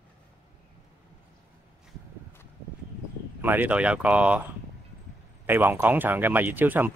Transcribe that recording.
咁啊，呢度有個地王廣場嘅物業招商。